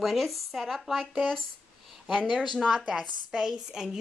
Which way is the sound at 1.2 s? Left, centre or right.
Centre.